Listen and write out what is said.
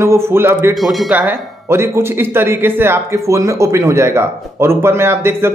वो full update हो चुका है और ये कुछ इस तरीके से आपके फोन में ओपन हो जाएगा। और ऊपर में आप देख सकते